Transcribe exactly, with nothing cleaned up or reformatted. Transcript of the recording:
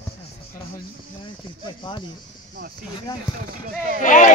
Eh, si è parato veramente poi pali. No, sì, perché siamo così lontani.